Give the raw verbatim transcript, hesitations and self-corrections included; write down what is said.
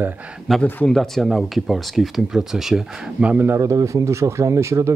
Nawet Fundacja Nauki Polskiej w tym procesie. Mamy Narodowy Fundusz Ochrony Środowiska.